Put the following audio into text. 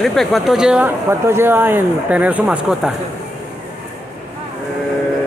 Felipe, ¿cuánto lleva en tener su mascota?